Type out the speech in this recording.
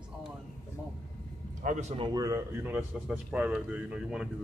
On the moment. Obviously, I'm aware that, you know, that's pride right there. You know, you want to be the